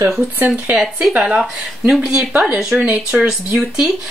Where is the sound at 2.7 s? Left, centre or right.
Right.